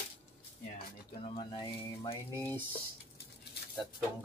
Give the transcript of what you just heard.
Yan, ito naman ay mayonnaise. Tatlong